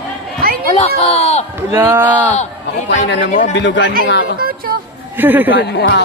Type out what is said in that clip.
Ay, Wala ka! Wala. Ako pa inano mo, binugan mo nga ako. Coach, oh. Binugan mo nga.